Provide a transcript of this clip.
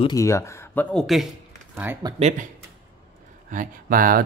Thì vẫn ok. Đấy, bật bếp này. Đấy, và.